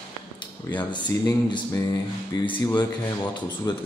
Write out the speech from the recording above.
We have ceiling जिसमें PVC work है, बहुत खूबसूरत।